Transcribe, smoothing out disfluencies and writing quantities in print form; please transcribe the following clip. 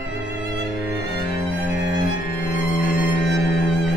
(no speech)